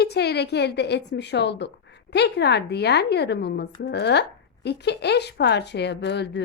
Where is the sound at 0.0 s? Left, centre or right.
Left.